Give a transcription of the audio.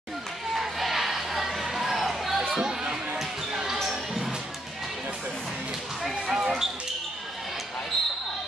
I saw the Domino's.